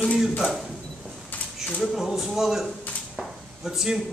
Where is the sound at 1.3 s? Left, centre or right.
Left.